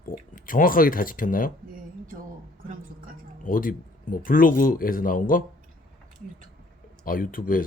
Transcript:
정확하게 다 지켰나요? 네, 저 그람수까지. 어디 뭐 블로그에서 나온 거? 유튜브. 아, 유튜브에서.